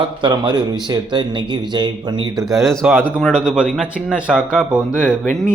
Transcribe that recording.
தர மாதிரி ஒரு விஷயத்தை இன்னைக்கு விஜய் பண்ணிக்கிட்டு இருக்காரு. ஸோ அதுக்கு முன்னாடி வந்து பார்த்தீங்கன்னா சின்ன ஷாக்காக இப்போ வந்து வெண்ணி.